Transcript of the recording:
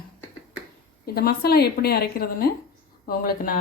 இந்த மசாலா எப்படி அரைக்கிறதுன்னு உங்களுக்கு நான்